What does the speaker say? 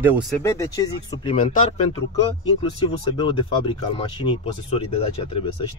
De USB. De ce zic suplimentar? Pentru că inclusiv USB-ul de fabrică al mașinii, posesorii de Dacia trebuie să știe.